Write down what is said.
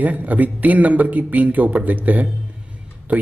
है। अभी 3 नंबर की पिन के ऊपर देखते हैं तो।